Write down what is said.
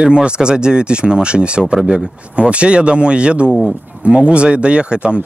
Можно сказать, 9 тысяч на машине всего пробега. Вообще я домой еду, могу доехать там.